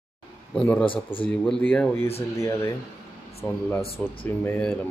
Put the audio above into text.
Bueno, raza, pues se llegó el día. Hoy es el día de... Son las 8:30 de la